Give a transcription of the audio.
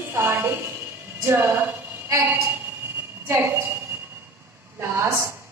Sound is J, at, jet. Last.